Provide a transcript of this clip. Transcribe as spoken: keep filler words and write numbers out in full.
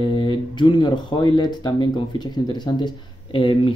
Junior Hoilett también con fichajes interesantes. Eh,